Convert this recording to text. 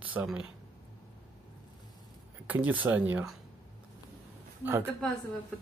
Самый кондиционер. Ну, это базовая.